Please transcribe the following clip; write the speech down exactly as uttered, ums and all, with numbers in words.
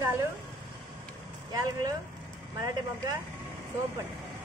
యాలకులు, మరాఠీ మొగ్గ, సోంపు అండి.